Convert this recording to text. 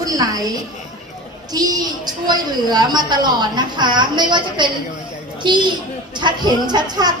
รุ่นไหน ที่ช่วยเหลือมาตลอดนะคะ ไม่ว่าจะเป็น ที่ชัดเห็นชัดๆ